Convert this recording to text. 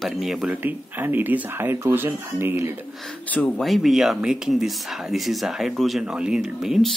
Permeability, and it is hydrogen annealed. So why we are making this, this is a hydrogen annealed means